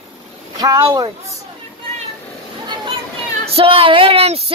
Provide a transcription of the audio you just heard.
Cowards. So I heard him.